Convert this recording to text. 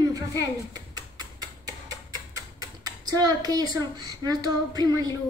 Mio fratello. Solo che io sono nato prima di lui.